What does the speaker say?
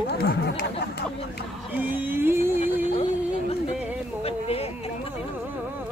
내 몸을.